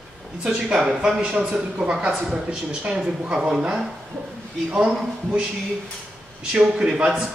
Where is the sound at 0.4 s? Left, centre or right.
Centre.